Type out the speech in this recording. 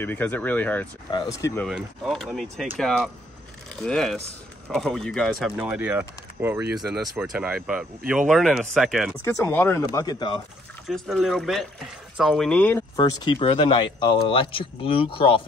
Because it really hurts. All right, let's keep moving. Oh, let me take out this. Oh, you guys have no idea what we're using this for tonight, but you'll learn in a second. Let's get some water in the bucket though. Just a little bit. That's all we need. First keeper of the night, electric blue crawfish.